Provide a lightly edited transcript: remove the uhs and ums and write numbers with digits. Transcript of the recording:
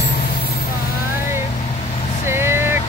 5, 6.